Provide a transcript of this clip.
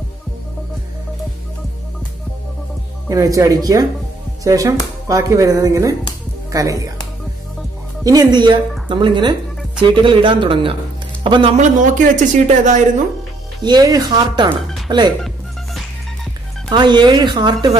ഇങ്ങനെ വെച്ച് അടിക്കുക. ശേഷം ബാക്കി വരുന്നത് ഇങ്ങനെ കലയുക. ഇനി എന്ത് ചെയ്യുക? നമ്മളിങ്ങനെ ചീട്ടുകൾ ഇടാൻ തുടങ്ങുക. അപ്പൊ നമ്മൾ നോക്കി വെച്ച ചീട്ട് ഏതായിരുന്നു? 7 ഹാർട്ടാണ് അല്ലേ? ആ 7 ഹാർട്ട്.